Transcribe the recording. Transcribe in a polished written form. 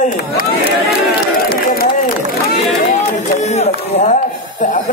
नेईं? ठीक है नेईं? जे चंगी लग्गी है ते।